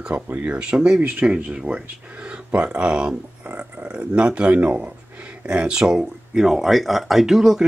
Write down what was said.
A couple of years, so maybe he's changed his ways, but not that I know of. And so, you know, I do look at